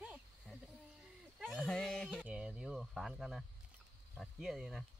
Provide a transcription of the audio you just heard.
Đấy, liuz faanx gau naaiv. Faaux jieqv liuz naaiv.